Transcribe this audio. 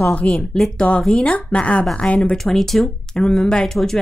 Lit-taghina ma'aba, ayah number 22. And remember I told you